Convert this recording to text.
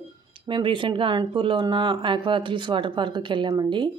మేము రీసెంట్గా అనంతపూర్లో ఉన్న aqua thrills water పార్క్కి వెళ్ళామండి.